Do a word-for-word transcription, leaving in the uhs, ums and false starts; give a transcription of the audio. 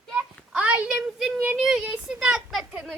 Ailemizin yeni üyesi Dak'la tanıştık.